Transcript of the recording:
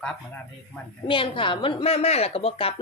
กลับมาหน้าเลขมั่นใจ แม่นค่ะ มันมาแล้วก็บ่กลับ